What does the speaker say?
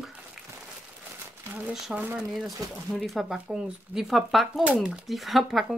Ja, wir schauen mal. Nee, das wird auch nur die Verpackung. Die Verpackung. Die Verpackung.